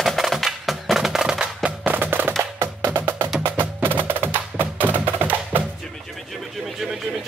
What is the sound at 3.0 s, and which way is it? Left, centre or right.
Wood block, right.